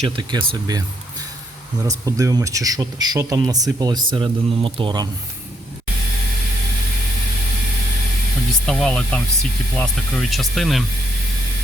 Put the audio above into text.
Ще таке собі. Зараз подивимось, чи що там насипалось всередину мотора. Подіставали там всі ті пластикові частини.